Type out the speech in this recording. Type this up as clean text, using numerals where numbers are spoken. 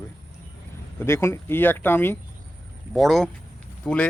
তো দেখুন, এই একটা আমি বড় তুলে।